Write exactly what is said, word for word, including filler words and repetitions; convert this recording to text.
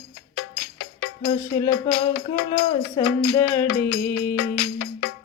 పశుల పాకలో సందడి.